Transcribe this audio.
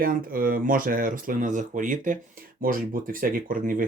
Може рослина захворіти, можуть бути всякі корневі.